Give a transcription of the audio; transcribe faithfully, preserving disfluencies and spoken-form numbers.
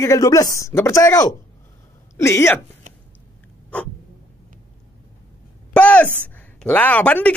Kali dua belas. Nggak percaya kau? Lihat. Pas. delapan.